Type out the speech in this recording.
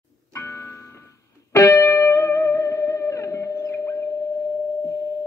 (no speech)